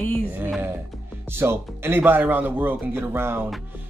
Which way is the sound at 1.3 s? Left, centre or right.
Right.